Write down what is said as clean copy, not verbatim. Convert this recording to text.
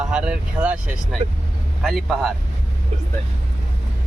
পাহাড়ের খেলা শেষ নাই, খালি পাহাড়।